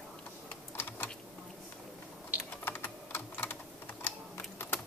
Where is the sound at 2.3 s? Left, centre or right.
Left.